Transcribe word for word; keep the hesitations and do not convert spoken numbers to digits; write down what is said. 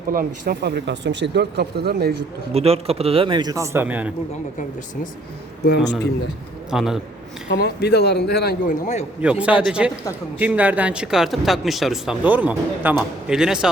Yapılan bir işlem fabrikasyon. İşte dört kapıda da mevcuttur. Bu dört kapıda da mevcut ustam yani. Buradan bakabilirsiniz. Boyanmış Anladım. pimler. Anladım. Ama vidalarında herhangi oynama yok. Yok, sadece Pimden çıkartıp takılmış. Pimlerden çıkartıp takmışlar ustam. Doğru mu? Tamam. Eline sağlık.